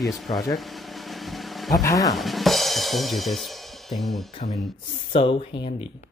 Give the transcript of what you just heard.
Project. Pow! I told you this thing would come in so handy.